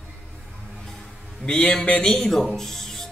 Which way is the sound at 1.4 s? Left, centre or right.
Centre.